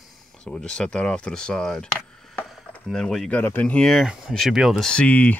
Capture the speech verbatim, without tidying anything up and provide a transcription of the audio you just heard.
So we'll just set that off to the side. And then what you got up in here, you should be able to see.